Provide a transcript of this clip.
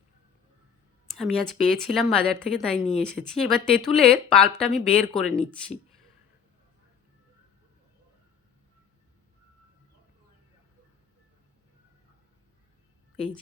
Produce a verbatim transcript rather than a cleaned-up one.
আমি আজ পেয়েছিলাম বাজার থেকে, তাই নিয়ে এসেছি। এবার তেঁতুলের পাল্পটা আমি বের করে নিচ্ছি। এই।